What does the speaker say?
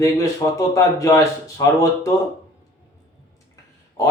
দেখবে সততার জয় সর্বত্র।